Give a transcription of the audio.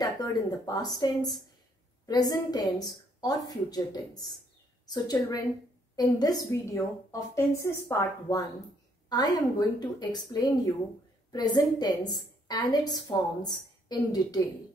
Occurred in the past tense, present tense or future tense. So children, in this video of Tenses Part 1, I am going to explain you present tense and its forms in detail.